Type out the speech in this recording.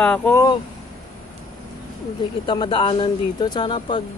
Ako, hindi kita madaanan dito. Sana pag